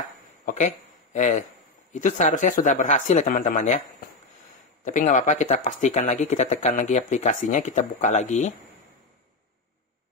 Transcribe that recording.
Oke, itu seharusnya sudah berhasil ya teman-teman ya. Tapi nggak apa-apa, kita pastikan lagi, kita tekan lagi aplikasinya, kita buka lagi.